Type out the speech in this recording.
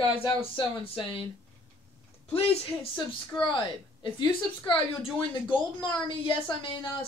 Guys, that was so insane. Please hit subscribe. If you subscribe, you'll join the Golden Army. Yes, I may not.